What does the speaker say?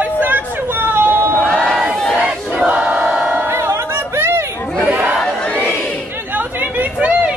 Bisexual! Bisexual! We are the B! We are the B! In LGBT!